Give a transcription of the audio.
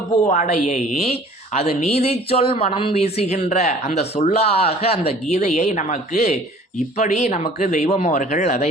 பூவாடையை அது நீதி சொல் மனம் வீசுகின்ற அந்த சொல்லாக அந்த கீதையை நமக்கு இப்படி நமக்கு தெய்வம் அவர்கள் அதை.